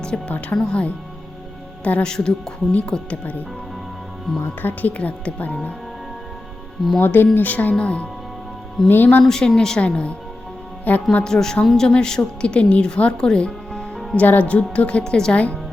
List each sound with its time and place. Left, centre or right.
0.0 s speech: centre
4.3 s speech: centre
4.8 s speech: left
7.0 s speech: left
8.9 s speech: left
9.2 s speech: centre; by 11.0 s left
11.2 s speech: centre